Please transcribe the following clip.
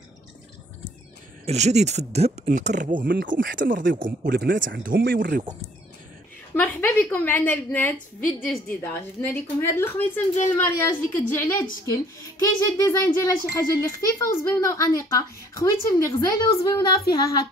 الجديد في الذهب نقربوه منكم حتى نرضيوكم، والبنات عندهم ما يوريوكم. مرحبا بكم معنا البنات في فيديو جديدة. جبنا لكم هاد الخويتم ديال ال mariage اللي كتجي على هاد الشكل، كيجي ال design ديالها شي حاجة اللي خفيفة وزوينه وانيقه، خويتم اللي غزاله وزوينه فيها.